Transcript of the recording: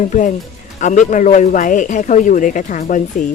เพื่อนๆเอาเม็ดมาโรยไว้ให้เขาอยู่ในกระถางบอนสี